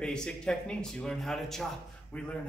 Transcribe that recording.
Basic techniques. You learn how to chop. We learn